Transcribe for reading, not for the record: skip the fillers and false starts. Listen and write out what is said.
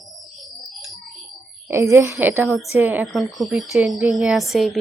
এই যে এটা হচ্ছে এখন খুবই ট্রেন্ডিংয়ে আছে এই।